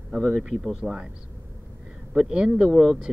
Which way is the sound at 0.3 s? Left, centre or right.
Centre.